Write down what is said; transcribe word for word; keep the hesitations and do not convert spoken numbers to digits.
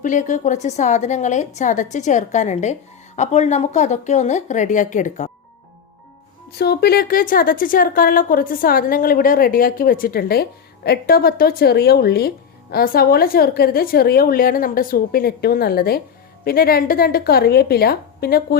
സൂപ്പിലേക്ക് കുറച്ച് സാധനങ്ങളെ ചതച്ച് ചേർക്കാനുണ്ട്. അപ്പോൾ നമുക്കതൊക്കെ ഒന്ന് റെഡിയാക്കി എടുക്കാം. സൂപ്പിലേക്ക് ചതച്ച് ചേർക്കാനുള്ള കുറച്ച് സാധനങ്ങൾ ഇവിടെ റെഡിയാക്കി വെച്ചിട്ടുണ്ട്. എട്ടോ പത്തോ ചെറിയ ഉള്ളി, സവോള ചേർക്കരുത്, ചെറിയ ഉള്ളിയാണ് നമ്മുടെ സൂപ്പിന് ഏറ്റവും നല്ലത്. പിന്നെ രണ്ട് തണ്ട് കറിവേപ്പില, പിന്നെ.